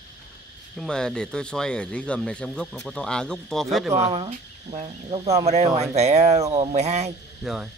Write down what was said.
Nhưng mà để tôi xoay ở dưới gầm này xem gốc nó có to. À, gốc to phết rồi mà. Gốc to mà đây hoành phải độ 12. Rồi.